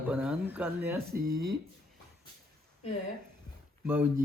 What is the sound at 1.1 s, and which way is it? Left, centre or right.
Speech, right.